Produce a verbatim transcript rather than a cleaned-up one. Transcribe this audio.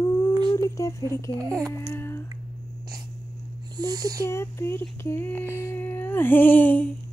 Ooh, look at that pretty girl. Look at that pretty girl.